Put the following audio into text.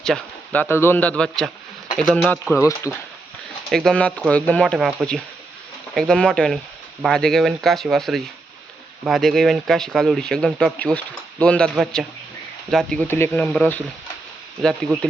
बच्चा दाताला दोन दात बच्चा, एकदम नातखुळा वस्तू, एकदम नातखुळा, एकदम मोठ्या मापाची, एकदम मोठ्या आणि भादेगाव आणि काशी वासराची, भादेगाव आणि काशी कालोडीची एकदम टॉपची वस्तू. दोन दात बच्चा, जाती गोतील एक नंबर वासरू, जाती गोतील.